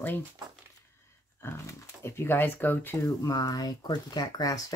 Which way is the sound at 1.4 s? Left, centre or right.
Left.